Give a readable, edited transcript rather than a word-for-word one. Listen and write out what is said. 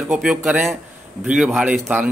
का उपयोग करें, भीड़ भाड़ स्थान।